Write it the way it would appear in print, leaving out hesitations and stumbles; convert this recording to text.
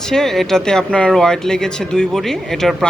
এটাতে আপনার ওয়েট লেগেছে 2 ভরি। এটার।